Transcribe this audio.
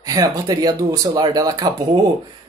A bateria do celular dela acabou.